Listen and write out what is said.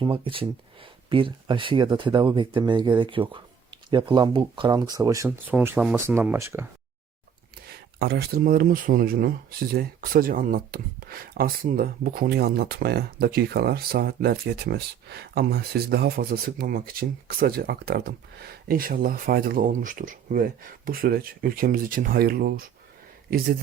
Bulmak için bir aşı ya da tedavi beklemeye gerek yok. Yapılan bu karanlık savaşın sonuçlanmasından başka. Araştırmalarımın sonucunu size kısaca anlattım. Aslında bu konuyu anlatmaya dakikalar, saatler yetmez. Ama sizi daha fazla sıkmamak için kısaca aktardım. İnşallah faydalı olmuştur ve bu süreç ülkemiz için hayırlı olur. İzlediğiniz